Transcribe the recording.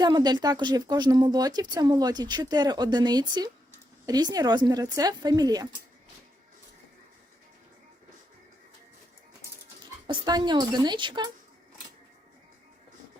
Ця модель також є в кожному лоті. В цьому лоті 4 одиниці, різні розміри. Це Фемілія. Остання одиничка.